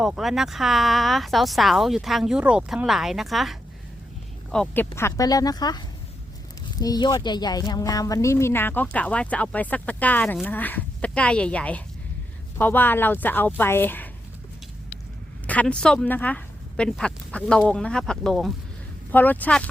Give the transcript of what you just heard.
ออกแล้วนะคะ สาวๆ อยู่ทางยุโรปทั้งหลายนะคะ ออกเก็บผักได้แล้วนะคะ นี่ยอดใหญ่ๆ งามๆ วันนี้มีนาก็กะว่าจะเอาไปสักตะกร้าหนึ่งนะคะ ตะกร้าใหญ่ ๆ เพราะว่าเราจะเอาไป คั้นส้มนะคะ เป็นผักดองนะคะ ผักดอง พอรสชาติ